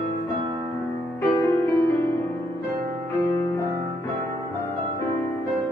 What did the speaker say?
(no speech)